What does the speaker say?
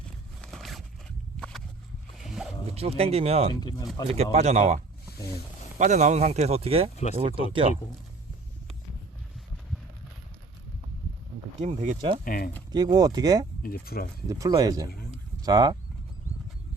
이렇게 쭉 당기면 이렇게 빠져나와. 네. 빠져나온 상태에서 어떻게? 이걸 또 껴. 끼고. 이렇게 끼면 되겠죠? 네. 끼고 어떻게? 이제 풀어야지. 이제 풀어야지. 자.